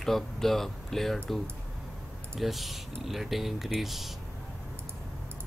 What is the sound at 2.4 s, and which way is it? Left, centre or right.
Speech, centre.